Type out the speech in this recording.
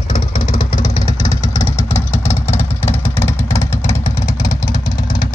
(no speech)